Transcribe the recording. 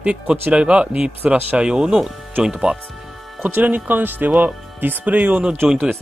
で、こちらがリープスラッシャー用のジョイントパーツ。こちらに関してはディスプレイ用のジョイントです。